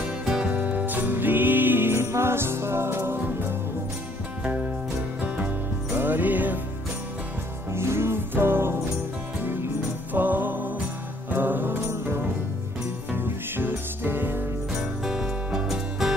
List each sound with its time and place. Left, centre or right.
0.3 s music: centre; by 3.5 s right
5.9 s music: right
7.7 s music: right
10.1 s music: right
14.8 s music: centre